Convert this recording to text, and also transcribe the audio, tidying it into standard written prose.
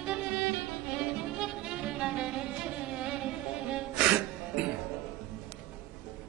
(no speech)